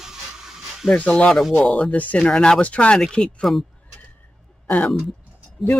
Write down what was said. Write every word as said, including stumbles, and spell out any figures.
There's a lot of wool in the center, and I was trying to keep from um, doing.